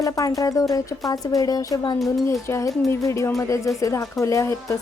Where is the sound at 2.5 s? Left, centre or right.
Left.